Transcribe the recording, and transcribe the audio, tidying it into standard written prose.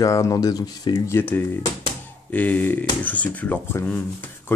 Hernandez, donc qui fait Huguette et je sais plus leur prénom. Quand